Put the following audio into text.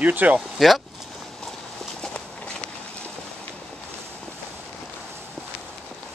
You too. Yep.